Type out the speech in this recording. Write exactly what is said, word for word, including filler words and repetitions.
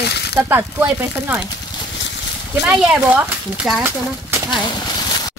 จะตัดกล้วยไปสักหน่อย เก็บมาแย่บ่ Trái cho nó. Đấy.